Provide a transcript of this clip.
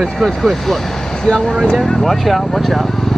Chris, Chris, Chris, look. See that one right there? Watch out, watch out.